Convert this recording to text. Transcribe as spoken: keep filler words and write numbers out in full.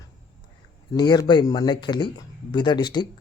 Near by Mannekelli, Bidar district.